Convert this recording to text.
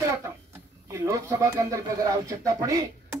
चाहता हूं कि लोकसभा के अंदर भी अगर आवश्यकता पड़ी।